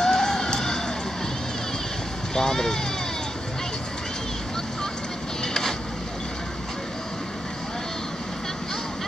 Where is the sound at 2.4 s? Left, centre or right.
Centre.